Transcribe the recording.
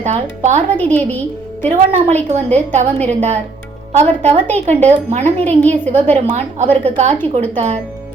பார்வதி தேவி திருவண்ணாமலைக்கு வந்து தவம் இருந்தார். அவர் தவத்தை கண்டு மனமிறங்கிய சிவபெருமான் அவருக்கு காட்சி கொடுத்தார்.